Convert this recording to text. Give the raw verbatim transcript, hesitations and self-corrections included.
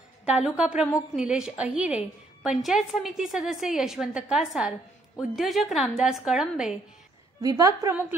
तालुका प्रमुख निलेश अहिरे, पंचायत समिती सदस्य यशवंत कासार, उद्योजक रामदास कळंबे, विभाग प्रमुख.